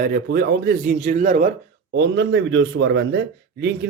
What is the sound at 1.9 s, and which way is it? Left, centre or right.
A man's voice, right.